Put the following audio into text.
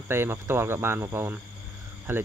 ទេមកផ្ទាល់ក៏បានបងប្អូន។